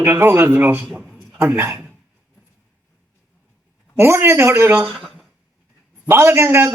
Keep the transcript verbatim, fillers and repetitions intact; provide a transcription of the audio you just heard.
ಕರ್ಕೊಂಡು ಬಂದರು ಅಂತ. ಮೂರನೇದು ಹೊಡೆದ್ರು ಬಾಲಗಂಗಾಧರ.